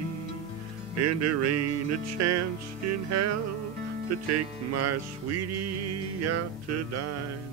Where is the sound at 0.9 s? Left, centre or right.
Right.